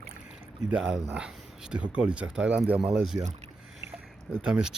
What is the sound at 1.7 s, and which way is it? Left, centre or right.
Speech, right.